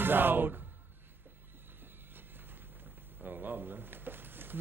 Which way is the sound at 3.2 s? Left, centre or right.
Right.